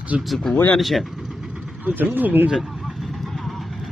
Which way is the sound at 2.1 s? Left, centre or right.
Right.